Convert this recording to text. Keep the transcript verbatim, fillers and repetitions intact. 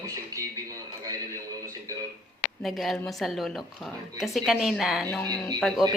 Yung K B mga ka-idol, yung Lunos Emperor. Nag-aalmusal lolo ko. Kasi kanina, nung pag-open